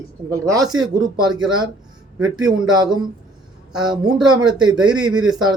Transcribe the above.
உங்கள் ராசியை குரு பார்க்கிறார், வெற்றி உண்டாகும். மூன்றாம் இடத்தை தைரிய வீரியஸ்தானத்தை.